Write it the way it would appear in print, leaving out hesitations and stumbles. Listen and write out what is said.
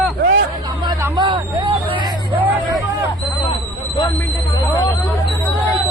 2 मिनिटं.